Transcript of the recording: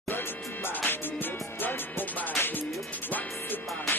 Gun to my head, gun on my head, rocks in my.